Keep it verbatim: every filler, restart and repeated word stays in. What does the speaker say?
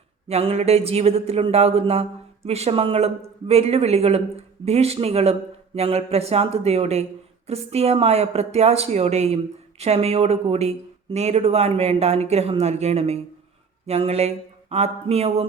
ഞങ്ങളുടെ ജീവിതത്തിലുണ്ടാകുന്ന വിഷമങ്ങളും വെല്ലുവിളികളും ഭീഷണികളും ഞങ്ങൾ പ്രശാന്തതയോടെ, ക്രിസ്തീയമായ പ്രത്യാശയോടെയും ക്ഷമയോടുകൂടി നേരിടുവാൻ വേണ്ട അനുഗ്രഹം നൽകണമേ. ഞങ്ങളെ ആത്മീയവും.